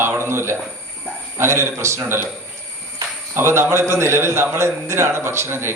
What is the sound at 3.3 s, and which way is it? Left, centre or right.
A man's voice, right.